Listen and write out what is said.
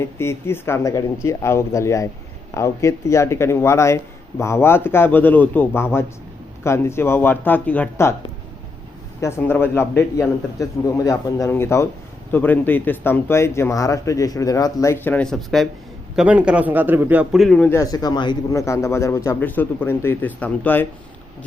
33 कांदा गाड्यांची आवक झाली आहे. आवकेत या ठिकाणी वाढ आहे. भावात काय बदल होतो, भावात कांद्याचे भाव वाढतात की घटतात, त्या संदर्भातील अपडेट यानंतरच्याच व्हिडिओमध्ये आपण जाणून घेत आहोत. तोपर्यंत इथेच थांबतो आहे. जय महाराष्ट्र, जय श्री धन्यवाद. लाईक, शेअर आणि सबस्क्राईब, कमेंट करा. सांगा. तर भेटूया पुढील व्हिडिओमध्ये असे का माहितीपूर्ण कांदा बाजाराचे अपडेट्स. तोपर्यंत इथेच थांबतो आहे.